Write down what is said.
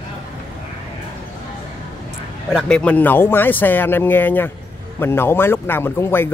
Và đặc biệt mình nổ máy xe anh em nghe nha. Mình nổ máy lúc nào mình cũng quay.